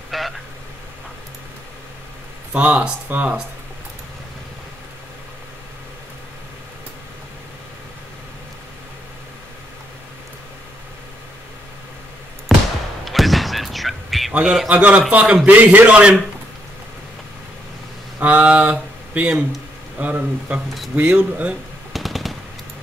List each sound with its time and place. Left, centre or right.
0.1 s vehicle: centre
2.5 s speech: right
13.0 s a sound: centre
14.4 s a man's voice: centre
14.7 s speech: right
18.2 s speech: right
21.9 s machine gun: centre